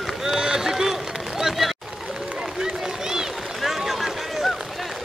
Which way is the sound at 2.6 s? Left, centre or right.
Right.